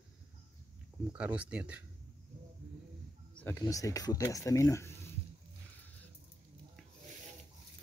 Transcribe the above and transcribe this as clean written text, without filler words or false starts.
Com caroço dentro. Só que eu não sei que fruta é essa também não.